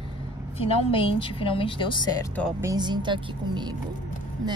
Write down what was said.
Finalmente, finalmente deu certo, ó. O Benzinho tá aqui comigo, né?